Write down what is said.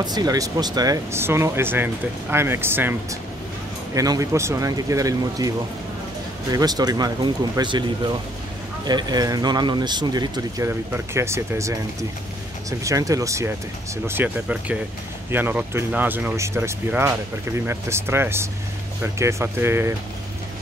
La risposta è: sono esente, I'm exempt, e non vi possono neanche chiedere il motivo, perché questo rimane comunque un paese libero e non hanno nessun diritto di chiedervi perché siete esenti, semplicemente lo siete. Se lo siete perché vi hanno rotto il naso e non riuscite a respirare, perché vi mette stress, perché fate